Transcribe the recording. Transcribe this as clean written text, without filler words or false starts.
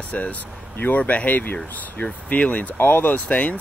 Your behaviors, your feelings, all those things.